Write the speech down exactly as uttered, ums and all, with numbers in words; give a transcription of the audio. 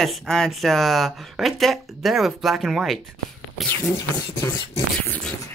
Yes, and it's uh, right there, there with black and white.